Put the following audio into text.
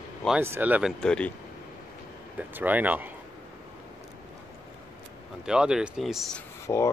One is 11:30. That's right now. And the other thing is 4.